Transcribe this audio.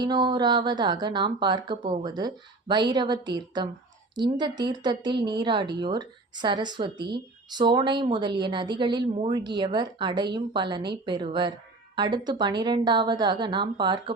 11வதாக நாம் பார்க்க போவது வைரவ தீர்த்தம். இந்த தீர்த்தத்தில் நீராடியோர் சரஸ்வதி, சோனை முதலிய நதிகளில் மூழ்கியவர் அடையும் பலனை பெறுவர். அடுத்து 12வதாக நாம் பார்க்க.